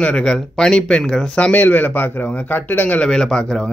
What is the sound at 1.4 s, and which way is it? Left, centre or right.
Speech, left.